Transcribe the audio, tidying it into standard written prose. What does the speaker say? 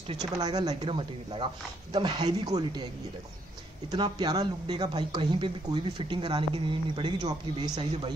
Stretchable आएगा, Lycra material आएगा, एकदम हैवी क्वालिटी आएगी। ये देखो इतना प्यारा लुक देगा भाई, कहीं पे भी कोई भी फिटिंग कराने की नीड नहीं पड़ेगी। जो आपकी बेस साइज है वही।